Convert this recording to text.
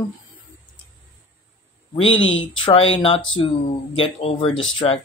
Really try not to get over distracted.